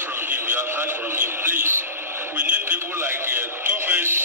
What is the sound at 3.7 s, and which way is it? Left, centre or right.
Synthetic singing, right.